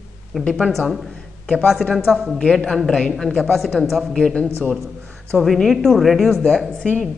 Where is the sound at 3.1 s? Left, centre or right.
Centre.